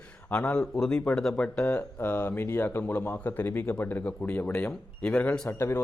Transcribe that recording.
ஆனால் உறுதிப்படுத்தப்பட்ட மீடியாக்கள் மூலமாக தெரிவிக்கப்பட்டிருக்கக்கூடிய விடயம், இவர்கள் சட்டவிரோத